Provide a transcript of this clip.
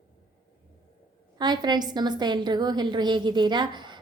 Hi friends, ನಮಸ್ತೆ ಎಲ್ರಿಗೂ. ಎಲ್ಲರೂ ಹೇಗಿದ್ದೀರಾ?